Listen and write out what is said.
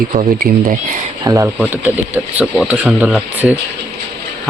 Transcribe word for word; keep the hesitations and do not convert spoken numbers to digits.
কবে ডিম দেয়। আর লাল কবুতরটা দেখতে পাচ্ছ কত সুন্দর লাগছে।